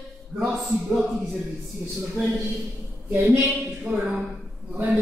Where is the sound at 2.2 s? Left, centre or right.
Right.